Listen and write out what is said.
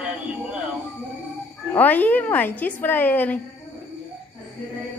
Não. Olha aí, mãe, diz pra ele.